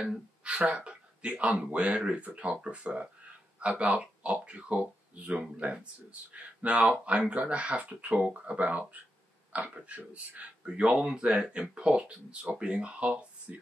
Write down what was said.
Entrap the unwary photographer about optical zoom lenses. Now, I'm going to have to talk about apertures. Beyond their importance of being half the